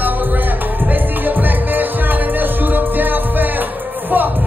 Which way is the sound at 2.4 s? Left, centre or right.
Right.